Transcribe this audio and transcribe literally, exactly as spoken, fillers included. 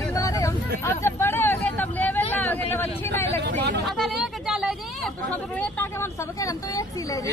अब जब बड़े हो गए तब लेवे ना हो गए, तब अच्छी नहीं लगती। अगर एक जा ले जाइए तो सब रोए ताके हम सबके हम तो एक सी ले जाइए।